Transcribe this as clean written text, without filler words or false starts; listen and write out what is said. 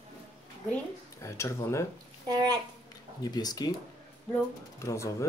Green. Czerwony. Red. Niebieski. Blue. Brązowy.